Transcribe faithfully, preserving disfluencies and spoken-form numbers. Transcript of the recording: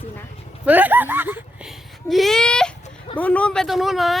นะ ยี นู่นนู่นไปตรงนู้นเลย